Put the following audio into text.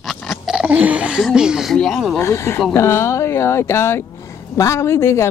Là chúng mà cô giáo mà biết tiếng Campuchia. Trời ơi trời, má có biết tiếng.